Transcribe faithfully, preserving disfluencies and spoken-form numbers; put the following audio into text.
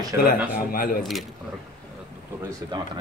الشباب نفسه. مع الوزير. حضرتك الدكتور رئيس الجامعة كان.